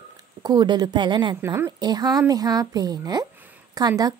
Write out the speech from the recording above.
කූඩලු පැල නැත්නම් එහා මෙහා පේන කඳක්.